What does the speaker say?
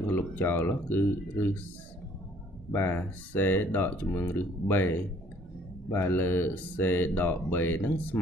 លុបចោលគឺឫសបាទ C ដកជាមួយឫស B បាទលើ C ដក B ហ្នឹងស្